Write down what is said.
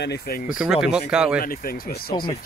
Many things. We can rip him up, can't we? Many things, but sausage.